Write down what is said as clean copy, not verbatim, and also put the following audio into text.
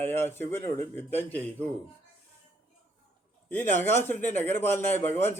ശിവനോടും യുദ്ധം ചെയ്തു. ഈ നാഗാസുരന്റെ നഗരപാലനായ ഭഗവാൻ.